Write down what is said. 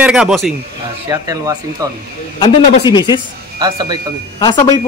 Amerika, bossing? Seattle, Washington. Andun na ba si Mrs.? Ah, sabay kami. Ah, sabay po.